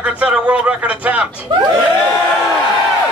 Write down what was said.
Record setter, world record attempt. Yeah!